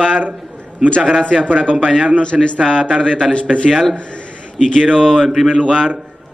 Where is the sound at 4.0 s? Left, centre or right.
Left.